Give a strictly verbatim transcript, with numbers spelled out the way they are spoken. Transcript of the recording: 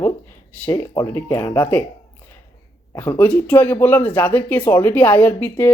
সে already কানাডাতে। এখন ওই যে একটু আগে বললাম যে যাদের কেস অলরেডি আইআরবিতে।